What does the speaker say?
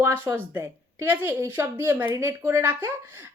Sauce দেয়, ঠিক আছে? এইসব দিয়ে ম্যারিনেট করে রাখে।